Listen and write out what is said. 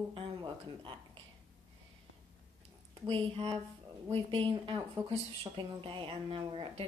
And welcome back. We've been out for Christmas shopping all day and now we're at